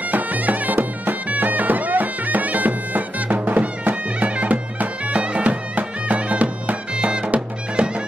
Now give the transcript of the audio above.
(no speech)